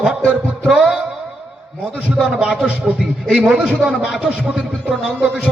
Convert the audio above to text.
ভট্টের পুত্র মধুসূদন বাচস্পতি। এই মধুসূদন বাচস্পতির পুত্র নন্দকিশোর।